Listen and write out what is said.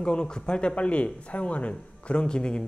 경우는 급할 때 빨리 사용하는 그런 기능인데.